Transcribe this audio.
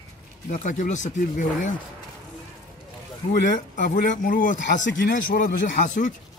Deqekê bila spî bibe hûlê. Hûlê ev hûlê mirov hasikîne ji we re dibêjin hasûk.